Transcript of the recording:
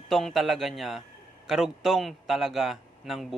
Karugtong talaga ng.